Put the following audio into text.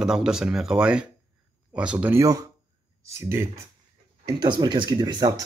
Haddaan ku darsan meeqa waaye? Waa 38. Intaas markaas kadib xisaabta.